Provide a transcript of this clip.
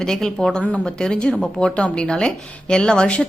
விதைகள் போடணும்னு நம்ம தெரிஞ்சு நம்ம போட்டோம் அப்படின்னாலே எல்லா வருஷ.